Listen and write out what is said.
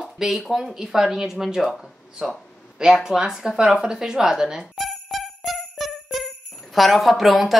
Bacon e farinha de mandioca, só. É a clássica farofa da feijoada, né? Farofa pronta.